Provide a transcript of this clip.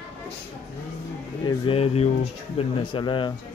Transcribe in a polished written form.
Эверио, бир нәрселер.